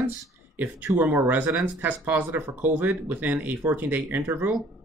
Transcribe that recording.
If two or more residents test positive for COVID within a 14-day interval.